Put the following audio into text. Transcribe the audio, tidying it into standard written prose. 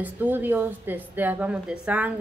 Estudios, vamos, de sangre.